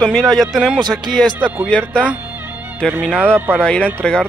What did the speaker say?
Mira, ya tenemos aquí esta cubierta terminada para ir a entregar.